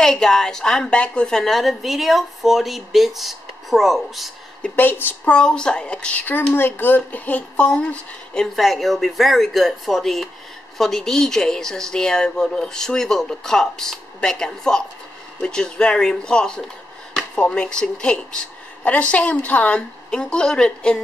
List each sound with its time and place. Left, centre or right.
0.0 s a woman's voice: centre
4.7 s speech: left
5.3 s a woman's voice: centre
8.5 s a woman's voice: centre